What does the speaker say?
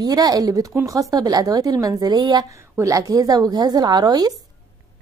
اللي بتكون خاصة بالأدوات المنزلية والأجهزة وجهاز العرايس.